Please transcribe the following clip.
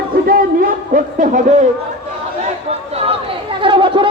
নিয়োগ করতে হবে। 11 বছরে।